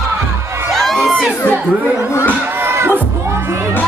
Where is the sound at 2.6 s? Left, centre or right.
Right.